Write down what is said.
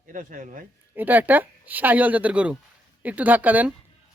এটা সাহিওয়াল ভাই। এটা একটা শাহিওয়াল জাতের গরু। একটু ধাক্কা দেন।